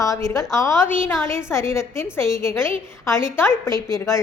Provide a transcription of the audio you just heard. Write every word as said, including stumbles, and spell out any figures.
சாவீர்கள், ஆவியினாலே சரீரத்தின் செய்கைகளை அழித்தால் பிழைப்பீர்கள்.